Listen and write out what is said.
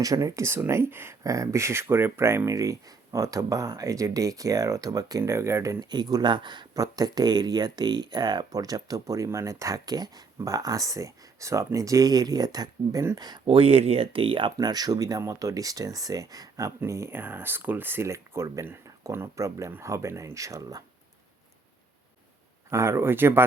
টেনশনের কিছু নাই। বিশেষ করে প্রাইমারি অথবা এই যে ডে কেয়ার অথবা কিন্ডার গার্ডেন, এইগুলা প্রত্যেকটা এরিয়াতেই পর্যাপ্ত পরিমাণে থাকে বা আছে। সো আপনি যেই এরিয়া থাকবেন, ওই এরিয়াতেই আপনার সুবিধা মতো ডিস্টেন্সে আপনি স্কুল সিলেক্ট করবেন, কোনো প্রবলেম হবে না ইনশাল্লাহ। আর ওই যে।